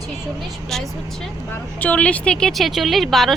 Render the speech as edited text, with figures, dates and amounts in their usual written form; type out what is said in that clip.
46, price হচ্ছে 1200। 40 থেকে 46, 12।